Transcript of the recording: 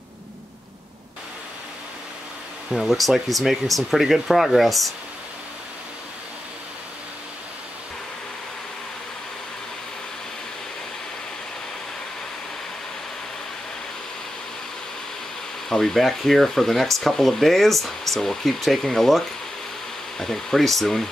And it looks like he's making some pretty good progress. I'll be back here for the next couple of days, so we'll keep taking a look. I think pretty soon